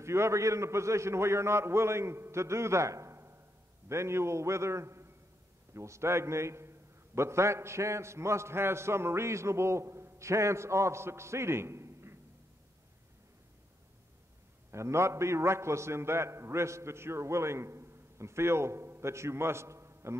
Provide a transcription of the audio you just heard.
If you ever get in a position where you're not willing to do that, then you will wither, you will stagnate. But that chance must have some reasonable chance of succeeding, and not be reckless in that risk that you're willing and feel that you must and